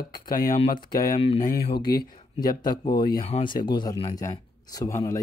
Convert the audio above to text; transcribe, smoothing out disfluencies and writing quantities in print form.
क़यामत कायम नहीं होगी जब तक वो यहाँ से गुजर ना जाए। सुभान अल्लाह।